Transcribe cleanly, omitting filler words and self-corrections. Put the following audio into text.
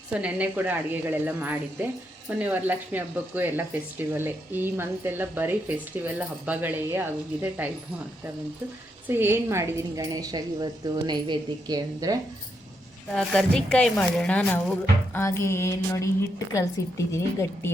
So ನೆನ್ನೆ ಕೂಡ ಅಡುಗೆಗಳೆಲ್ಲ ಮಾಡಿದ್ದೆ. ಮೊನ್ನೆ ವರಲಕ್ಷ್ಮಿ ಹಬ್ಬಕ್ಕೂ ಎಲ್ಲ ಫೆಸ್ಟಿವಲ್ಲೇ. ಈ ಮಂತೆಲ್ಲ ಬರೀ ಫೆಸ್ಟಿವಲ್ ಹಬ್ಬಗಳೇ ಆಗೋಗಿದೆ, ಟೈಮು ಆಗ್ತಾ ಬಂತು. ಸೊ ಏನು ಮಾಡಿದ್ದೀನಿ ಗಣೇಶಗೆ ಇವತ್ತು ನೈವೇದ್ಯಕ್ಕೆ ಅಂದರೆ, ಕರ್ಜಿಕಾಯಿ ಮಾಡೋಣ ನಾವು. ಹಾಗೆ ನೋಡಿ, ಹಿಟ್ಟು ಕಲಸಿಟ್ಟಿದ್ದೀನಿ ಗಟ್ಟಿ.